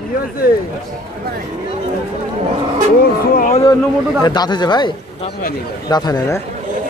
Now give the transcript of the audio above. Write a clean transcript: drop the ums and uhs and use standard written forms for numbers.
দাঁত হয়েছে ভাই? দাঁত হয় না?